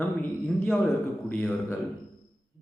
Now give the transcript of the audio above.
நம் இந்தியாவில் இருக்கக்கூடியவர்கள்.